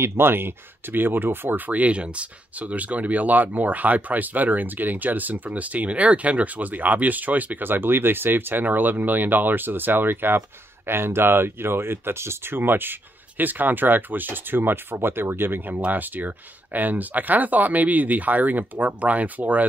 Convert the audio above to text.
Money to be able to afford free agents. So there's going to be a lot more high-priced veterans getting jettisoned from this team. And Eric Kendricks was the obvious choice because I believe they saved $10 or $11 million to the salary cap. And, you know, that's just too much. His contract was just too much for what they were giving him last year. And I kind of thought maybe the hiring of Brian Flores